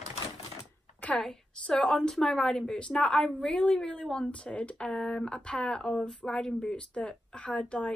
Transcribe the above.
Okay, so on to my riding boots. Now, I really, really wanted a pair of riding boots that had